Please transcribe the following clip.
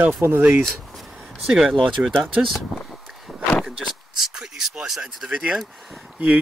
One of these cigarette lighter adapters, and I can just quickly splice that into the video. You